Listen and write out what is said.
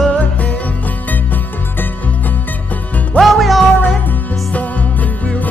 Ahead. Well, we are in this army, we're